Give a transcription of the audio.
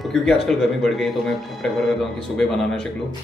तो क्योंकि आजकल गर्मी बढ़ गई है तो मैं प्रेफर करता हूँ कि सुबह बनाना शेक लूँ।